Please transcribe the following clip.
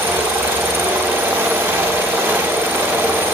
(no speech)